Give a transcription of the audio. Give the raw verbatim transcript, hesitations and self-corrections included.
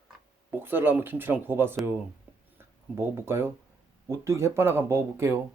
목살을 한번 김치랑 구워봤어요. 한번 먹어볼까요? 오뚜기 햇반하고 한번 먹어볼게요.